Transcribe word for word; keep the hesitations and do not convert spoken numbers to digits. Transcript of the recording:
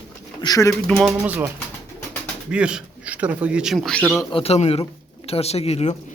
Şöyle bir dumanımız var. Bir, şu tarafa geçeyim, kuşlara atamıyorum. Terse geliyor.